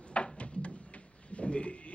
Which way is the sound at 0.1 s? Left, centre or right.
Left.